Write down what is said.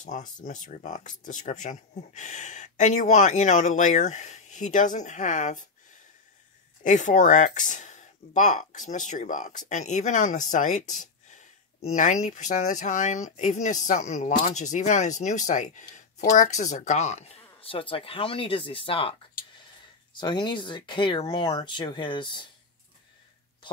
Lost the mystery box description. And you want, you know, to layer. He doesn't have a 4X box, mystery box. And even on the site, 90% of the time, even if something launches, even on his new site, 4Xs are gone. So it's like, how many does he stock? So he needs to cater more to his.